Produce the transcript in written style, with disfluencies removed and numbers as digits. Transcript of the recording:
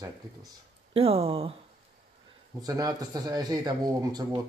Setti tuossa. Joo. Mutta se näyttäisi, että se ei siitä vuo, mutta se vuotaa.